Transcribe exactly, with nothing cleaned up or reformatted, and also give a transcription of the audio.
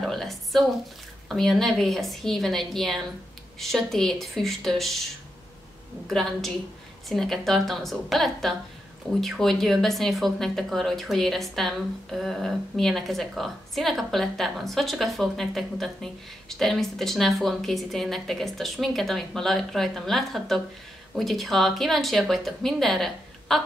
Lesz szó, ami a nevéhez híven egy ilyen sötét, füstös, grungy színeket tartalmazó paletta, úgyhogy beszélni fogok nektek arról, hogy hogy éreztem, milyenek ezek a színek a palettában, swatchokat fogok nektek mutatni, és természetesen el fogom készíteni nektek ezt a sminket, amit ma rajtam láthattok, úgyhogy ha kíváncsiak vagytok mindenre,